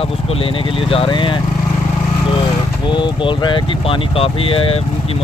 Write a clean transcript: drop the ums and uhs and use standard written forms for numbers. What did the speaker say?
अब उसको लेने के लिए जा रहे हैं। तो वो बोल रहा है कि पानी काफ़ी है, उनकी।